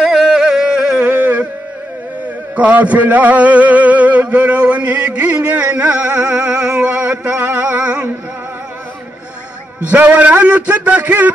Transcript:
قافله درونی گینه واتا زورانو څه دخیل.